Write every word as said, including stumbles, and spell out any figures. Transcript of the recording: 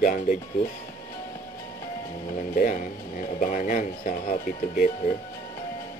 John Lloyd Cruz. Maganda yan. Ayan, abangan yan sa Happy Together.